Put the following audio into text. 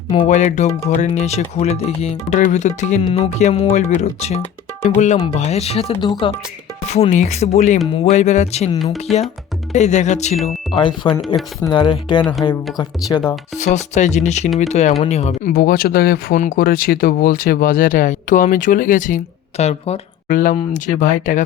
মোবাইলের ঢোপ ঘরে নিয়ে এসে খুলে দেখি ওটার ভিতর থেকে নোকিয়া মোবাইল বেরোচ্ছে। আমি বললাম, ভাইয়ের সাথে ধোকা, আইফোন এক্স বলে মোবাইল বেরাচ্ছে নোকিয়া, এই দেখাচ্ছিল। আইফোন এক্স না রে, 10 হয় বোকাচোদা। সস্তায় জিনিস কিনবি তো এমনই হবে। বোকাচোদাকে ফোন করেছি তো বলছে বাজারে আয়, তো আমি চলে গেছি। তারপর বললাম যে ভাই টাকা।